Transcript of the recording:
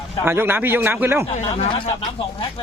อ่ะยกน้ำพี่ยกน้ำขึ้นเร็ว จับน้ำสองแพ็คเลย